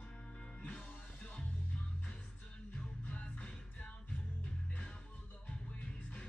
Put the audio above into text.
No, I don't. I'm just a no-class beat down fool, and I will always be.